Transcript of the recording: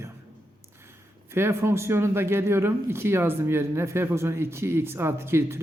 F fonksiyonunda geliyorum. 2 yazdım yerine. F fonksiyonu 2x artı 2.